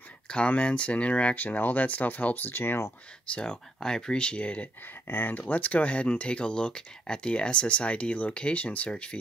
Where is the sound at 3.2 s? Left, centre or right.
Left.